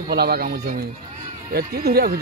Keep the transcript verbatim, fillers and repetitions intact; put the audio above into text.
ପଲାବା କାମ ଅଛି ମୁଇଁ ଏତ୍କି ଧୁରିଆ।